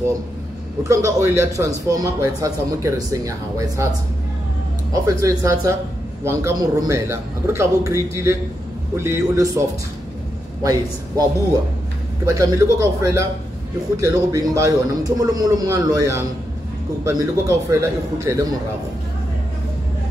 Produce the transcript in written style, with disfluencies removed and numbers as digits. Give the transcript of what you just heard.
O tlo nka oil ya transformer, wa e tshatsha mo kereseng ya hao, wa e tshatsha. Ha o fetsa o e tshatsha, wa nka moromela. A ke re tla bo creatile o le soft, wa etsa, wa bua, ke Batla meleko kaofela e kgutlele ho beng ba yona. Motho o mong le mong le mong a nloyang, ke kopa meleko kaofela e kgutlele morago.